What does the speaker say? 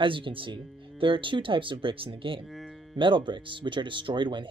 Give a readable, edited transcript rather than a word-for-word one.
As you can see, there are two types of bricks in the game. Metal bricks, which are destroyed when